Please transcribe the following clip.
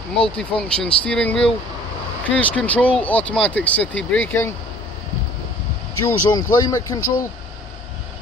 Multifunction steering wheel, cruise control, automatic city braking, dual zone climate control.